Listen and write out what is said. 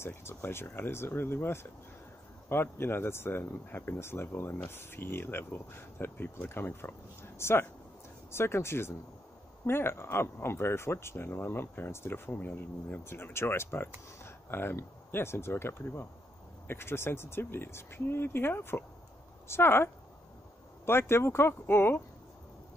Seconds of pleasure out, is it really worth it? But, you know, that's the happiness level and the fear level that people are coming from. So, circumcision. Yeah, I'm very fortunate. My parents did it for me. I didn't have a choice, but yeah, it seems to work out pretty well. Extra sensitivity is pretty helpful. So, black devil cock or